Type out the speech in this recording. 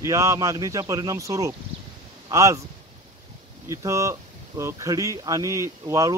या मागणीच्या परिणामस्वरूप आज इथं खडी आणि वाळू.